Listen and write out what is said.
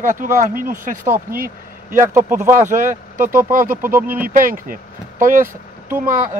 Temperatura minus 6 stopni i jak to podważę, to to prawdopodobnie mi pęknie. To jest, tu ma